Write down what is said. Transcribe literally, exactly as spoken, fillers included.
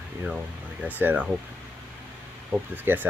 You know, like I said, I hope, hope this gets